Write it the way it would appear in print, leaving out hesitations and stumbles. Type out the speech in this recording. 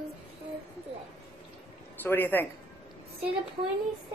So what do you think? See the pointy?